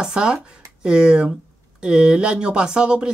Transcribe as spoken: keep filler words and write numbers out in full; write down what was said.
Eh, el año pasado.